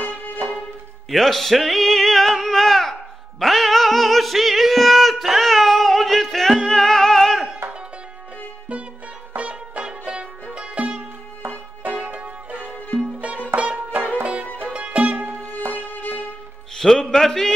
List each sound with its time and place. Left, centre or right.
0.0 s music: left
1.1 s music: centre
9.4 s music: right
15.7 s music: left
16.7 s a man's voice: centre